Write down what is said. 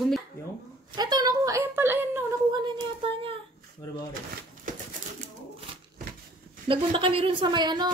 Yung? Eto, nakuha. Ayan pala, ayan na. Nakuha na niya yata niya. What about it? Nagpunta kami ron sa may ano,